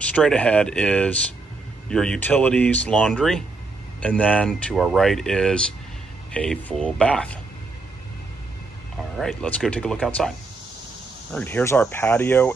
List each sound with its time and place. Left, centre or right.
0.0 s speech: centre
9.2 s speech: centre
11.3 s speech: centre